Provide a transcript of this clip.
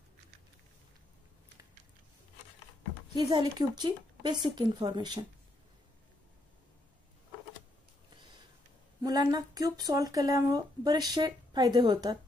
ही झाली क्यूबची basic information. मुलांना cube solve केल्यामुळं बरेचसे फायदे होतात.